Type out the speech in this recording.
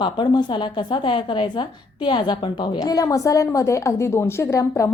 पापड मसाला कसा तयार करायचा ते आज आपण पाहूया. घेतलेल्या मसाल्यांमध्ये अगदी 200 ग्रॅम प्रमाण.